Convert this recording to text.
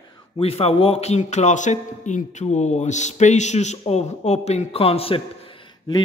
with a walk-in closet into a spacious open concept.